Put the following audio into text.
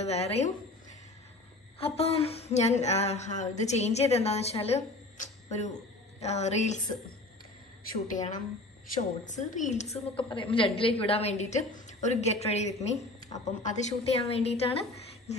വേറെയും. അപ്പം ഞാൻ ഇത് ചേഞ്ച് ചെയ്തത് എന്താണെന്ന് വെച്ചാൽ ഒരു റീൽസ് ഷൂട്ട് ചെയ്യണം, ഷോർട്സ് റീൽസ് എന്നൊക്കെ പറയാം, രണ്ടിലേക്ക് വിടാൻ വേണ്ടിയിട്ട് ഒരു get ready with me. അപ്പം അത് ഷൂട്ട് ചെയ്യാൻ വേണ്ടിയിട്ടാണ്.